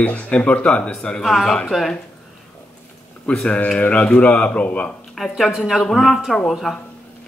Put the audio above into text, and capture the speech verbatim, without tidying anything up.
È importante stare con Ah, ok. Questa è una dura prova. E ti ho insegnato pure un'altra cosa.